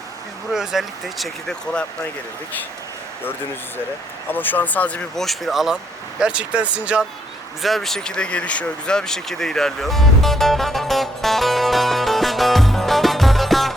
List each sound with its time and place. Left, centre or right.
0.5 s speech: centre
4.3 s speech: left
5.1 s speech: centre
7.6 s a sound: centre